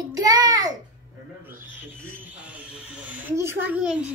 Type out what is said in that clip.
Girl. Remember, the green pile is what you want to I just want here.